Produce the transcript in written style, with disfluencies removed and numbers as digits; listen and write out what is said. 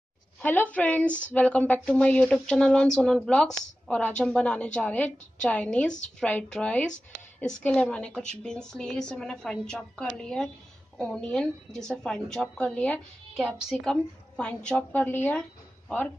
Hello friends, welcome back to my YouTube channel on Sonal blogs. और आज हम बनाने जा रहे हैं Chinese fried rice. इसके लिए मैंने कुछ बीन्स लिए जिसे मैंने फाइन चॉप कर लिया है, ओनियन जिसे फाइन चॉप कर लिया है, capsicum fine chop कर लिया है और